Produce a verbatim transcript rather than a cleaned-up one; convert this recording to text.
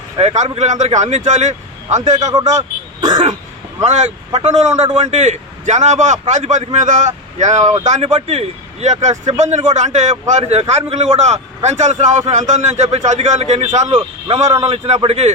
కార్మికులందరికీ అందించాలి. అంతేకాకుండా మన పట్టణంలో ఉన్నటువంటి జనాభా ప్రాతిపదిక మీద దాన్ని బట్టి ఈ యొక్క సిబ్బందిని కూడా, అంటే కార్మికులను కూడా పెంచాల్సిన అవసరం ఎంత ఉందని చెప్పేసి అధికారులకు ఎన్నిసార్లు మెమోరాండాలు ఇచ్చినప్పటికీ.